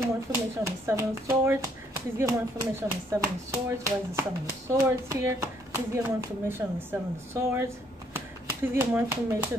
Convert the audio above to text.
More information on the Seven of Swords. Please get more information on the Seven of Swords. Why is the Seven of Swords here? Please get more information on the Seven of Swords. Please get more information.